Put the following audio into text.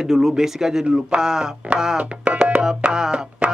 Dulu basic aja dulu, pa pa pa pa pa.